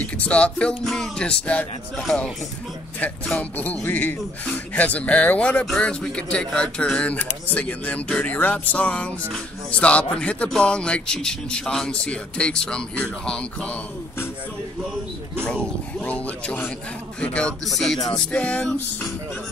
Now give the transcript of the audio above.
You can stop filming me just at that tumbleweed. As the marijuana burns, we can take our turn singing them dirty rap songs. Stop and hit the bong like Cheech and Chong. See how it takes from here to Hong Kong. Roll, roll a joint, pick out the seeds and stems.